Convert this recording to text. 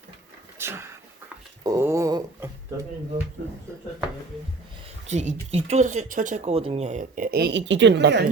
오. 이쪽에서 설치할 거거든요. 이쪽은 놔둬.